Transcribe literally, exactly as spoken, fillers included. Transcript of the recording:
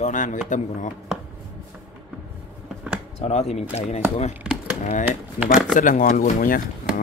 Nan vào cái tâm của nó. Sau đó thì mình đẩy cái này xuống này. Đấy, nó bắt rất là ngon luôn các nhá.